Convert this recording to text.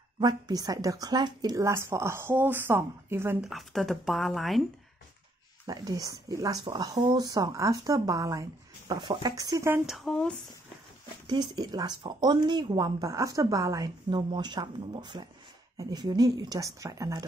Right beside the clef, it lasts for a whole song, even after the bar line. Like this, it lasts for a whole song after bar line. But for accidentals, like this, it lasts for only one bar. After bar line, no more sharp, no more flat. And if you need, you just write another.